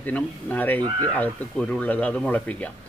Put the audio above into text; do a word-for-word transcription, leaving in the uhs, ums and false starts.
ത്തിനും നാരങ്ങയ്ക്ക് അകത്ത് കുരുള്ളത് അത് മുളപ്പിക്കാം.